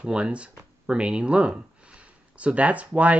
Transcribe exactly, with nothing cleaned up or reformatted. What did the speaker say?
one's remaining loan. So that's why